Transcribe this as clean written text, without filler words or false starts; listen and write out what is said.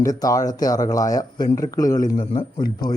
താഴത്തെ അറകളായ വെൻട്രിക്കിളുകളിൽ നിന്ന്.